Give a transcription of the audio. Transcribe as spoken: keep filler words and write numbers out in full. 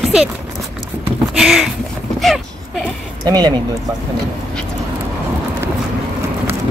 Sit. Let me, let me do it back. Let me.